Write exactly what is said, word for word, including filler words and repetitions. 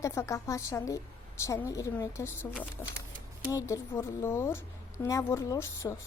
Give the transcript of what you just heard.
Dəfə qapı açılanda içəni iyirmi litr su vurulur. Nə edir? Vurulur. Nə vurulur? Su.